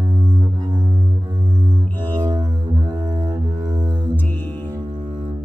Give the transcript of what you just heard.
E, D,